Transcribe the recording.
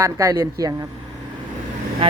านใกล้เรือนเคียงครับ